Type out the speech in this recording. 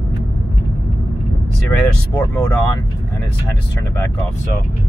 See right there, sport mode on, and I just turned it back off. So